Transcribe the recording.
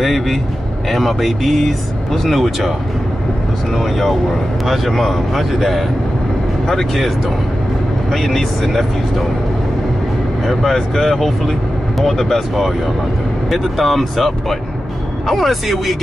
Baby and my babies. What's new with y'all? What's new in y'all world? How's your mom? How's your dad? How the kids doing? How your nieces and nephews doing? Everybody's good, hopefully. I want the best for all y'all out there. Hit the thumbs up button. I want to see if we